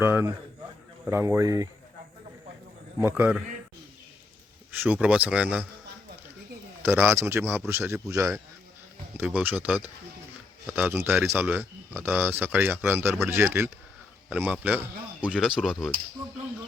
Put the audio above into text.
तोरण, रांगोळी, मकर. शुभप्रभात सगळ्यांना. तर आज आमची महापुरुषाची पूजा आहे, तुम्ही बघू शकतात. आता अजून तयारी चालू आहे. आता सकाळी 11 नंतर भटजी येतील आणि मग आपल्या पूजेला सुरुवात होईल.